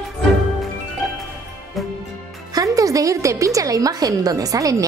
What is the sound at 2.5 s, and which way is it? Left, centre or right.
A woman's voice, right.